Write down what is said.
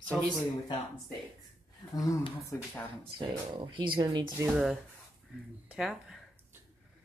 So hopefully without mistakes. Hopefully without a mistake. So he's gonna need to do the tap.